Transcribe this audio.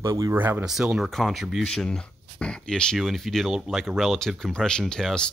But we were having a cylinder contribution issue, and if you did a relative compression test,